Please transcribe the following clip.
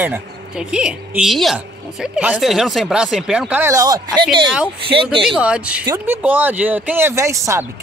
Tinha que ir? Ia. Com certeza. Rastejando sem braço, sem perna, o cara é lá, ó. Cheguei, Afinal, fio do bigode. Fio do bigode. Quem é velho sabe.